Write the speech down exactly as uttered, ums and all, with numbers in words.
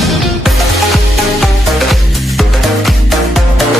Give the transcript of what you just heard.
(no speech)